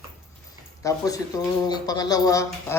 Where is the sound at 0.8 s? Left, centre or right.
Centre.